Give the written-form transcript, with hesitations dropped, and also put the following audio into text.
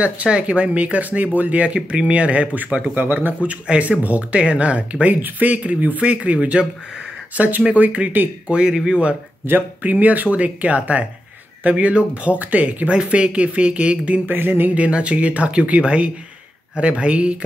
अच्छा है कि भाई मेकर्स ने ही बोल दिया कि प्रीमियर है पुष्पा 2 का, वरना कुछ ऐसे भोंकते हैं ना कि भाई fake review, fake review. जब सच में कोई क्रिटिक, कोई रिव्यूअर जब प्रीमियर शो देख के आता है तब ये लोग भौंकते हैं कि भाई फेक है, फेक है, एक दिन पहले नहीं देना चाहिए था, क्योंकि भाई, अरे भाई।